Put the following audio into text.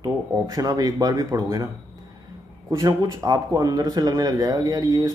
तो ऑप्शन आप एक बार भी पढ़ोगे ना, कुछ ना कुछ आपको अंदर से लगने लग जाएगा कि यार ये।